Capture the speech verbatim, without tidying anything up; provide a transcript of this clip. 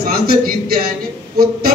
सांसद जीत के आएंगे वो तब।